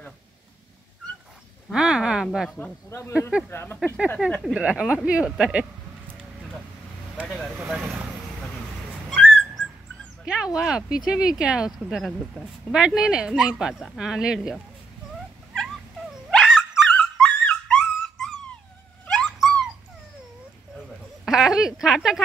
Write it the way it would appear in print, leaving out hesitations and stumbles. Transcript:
हाँ हाँ, बस बस। ड्रामा भी होता है। क्या हुआ? पीछे भी क्या उसको दर्द होता है? बैठने ही नहीं पाता। हाँ, लेट जाओ। अभी खाता।